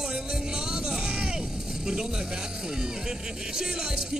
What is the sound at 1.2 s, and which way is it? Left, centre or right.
Speech, centre.